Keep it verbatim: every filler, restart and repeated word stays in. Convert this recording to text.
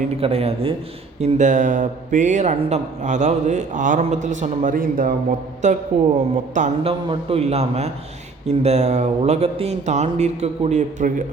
கிடையாது. இந்த பேரண்டம், அதாவது ஆரம்பத்தில் சொன்ன மாதிரி இந்த மொத்த கு மொத்த அண்டம் மட்டும் இல்லாமல் இந்த உலகத்தையும் தாண்டி இருக்கக்கூடிய.